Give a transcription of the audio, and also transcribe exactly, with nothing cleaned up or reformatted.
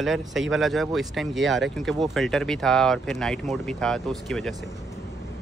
Colour सही वाला जो है वो इस टाइम ये आ रहा है, क्योंकि वो फ़िल्टर भी था और फिर नाइट मोड भी था, तो उसकी वजह से।